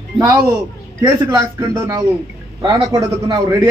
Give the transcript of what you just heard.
ನಾವು ಕೇಸುಗಳು ಹಾಕ್ಸ್ಕೊಂಡು ನಾವು ಪ್ರಾಣ ಕೊಡೋದಕ್ಕೂ ನಾವು ರೆಡಿ.